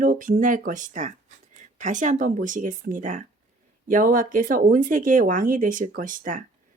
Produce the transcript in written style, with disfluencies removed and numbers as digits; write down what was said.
빛날 것이다. 다시 한번 보시겠습니다. 여호와께서 온 세계의 왕이 되실 것이다.